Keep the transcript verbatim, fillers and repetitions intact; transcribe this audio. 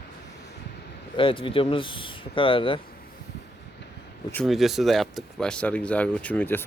Evet, videomuz bu kadardı. Uçum videosu da yaptık. Başlarda güzel bir uçum videosu.